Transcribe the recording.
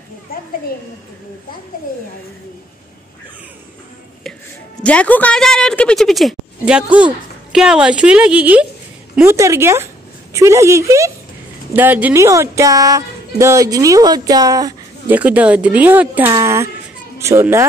Jacu कहाँ जा रहे हो उनके पीछे पीछे? जैकू क्या हुआ, सुई लगेगी? मुंह तर गया, सुई लगेगी? दर्द नहीं होता, दर्द नहीं होता, देखो दर्द नहीं होता सोना।